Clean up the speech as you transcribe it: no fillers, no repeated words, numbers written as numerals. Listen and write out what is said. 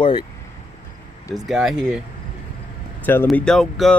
Work. This guy here telling me don't go.